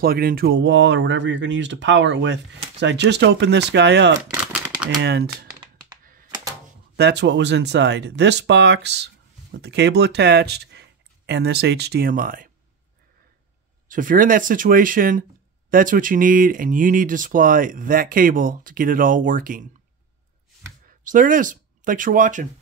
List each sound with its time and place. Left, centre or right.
0.0 s speech: right
4.2 s a sound: centre
5.0 s speech: right
5.6 s computer keyboard: centre
7.0 s speech: right
13.8 s speech: right
20.8 s speech: right